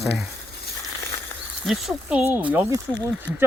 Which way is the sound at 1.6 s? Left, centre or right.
Centre.